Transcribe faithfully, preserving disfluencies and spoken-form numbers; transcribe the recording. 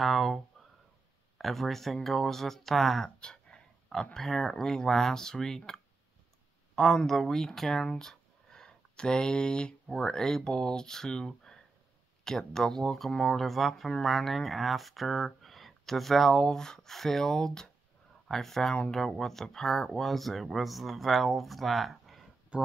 How everything goes with that. Apparently last week on the weekend, they were able to get the locomotive up and running after the valve failed. I found out what the part was. It was the valve that